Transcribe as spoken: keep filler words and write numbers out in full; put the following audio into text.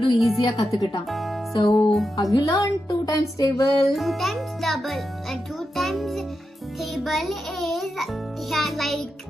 ஈஸியா கத்துக்கிட்டான். So have you learn two times table? Two times double, uh, two times table is yeah, like.